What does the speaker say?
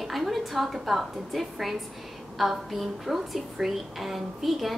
I want to talk about the difference of being cruelty-free and vegan.